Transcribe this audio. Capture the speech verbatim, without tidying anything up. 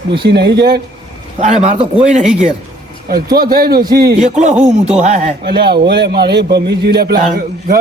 ડોશી નહીં ઘેર? અરે મારે તો કોઈ નહીં ઘેર. ચો થઈ ડોશી? એકલો હું હું તો. હા હા. અલ્યા ઓલે મારે ભમી લે પેલા.